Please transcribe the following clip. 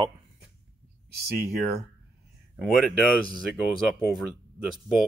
You see here, and what it does is it goes up over this bolt.